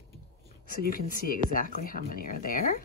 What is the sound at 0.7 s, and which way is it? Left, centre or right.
Speech, left.